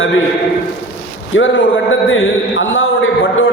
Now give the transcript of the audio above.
நபி. இவர்கள் ஒரு கட்டத்தில் அல்லாஹ்வுடைய பட்டோலை.